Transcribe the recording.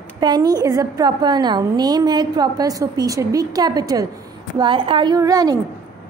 Penny is a proper noun. Name है proper, so P should be capital. Why are you running?